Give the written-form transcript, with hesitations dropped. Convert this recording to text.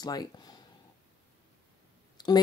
Like,